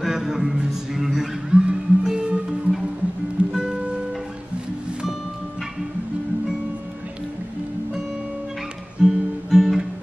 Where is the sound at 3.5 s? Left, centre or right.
Centre.